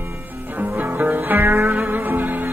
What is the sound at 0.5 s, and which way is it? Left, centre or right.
Music, right.